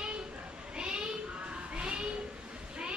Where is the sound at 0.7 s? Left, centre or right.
Right.